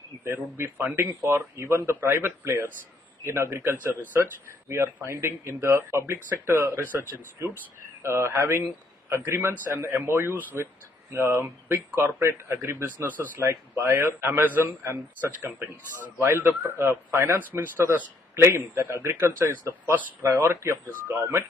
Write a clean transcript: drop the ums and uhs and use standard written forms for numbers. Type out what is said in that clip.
There would be funding for even the private players in agriculture research. We are finding in the public sector research institutes having agreements and MOUs with big corporate agribusinesses like Bayer, Amazon and such companies. While the finance minister has claimed that agriculture is the first priority of this government,